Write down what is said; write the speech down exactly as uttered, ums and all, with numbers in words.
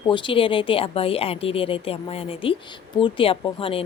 Posterior అయితే అబ్బాయి, anterior అయితే అమ్మాయి అనేది పూర్తి అపోహ.